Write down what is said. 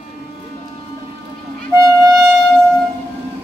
(no speech)